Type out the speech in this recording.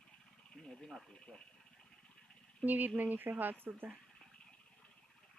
Не, одинаковые, класс. Не видно нифига отсюда.